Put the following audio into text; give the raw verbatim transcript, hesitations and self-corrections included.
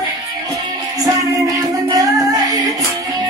Shining in the night.